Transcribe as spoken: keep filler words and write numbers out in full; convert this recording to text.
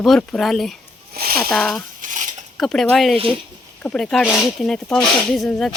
भरपूर आले. आता कपडे वाळले ते कपडे काढून घेते, नाही तर पावसात भिजून जाते.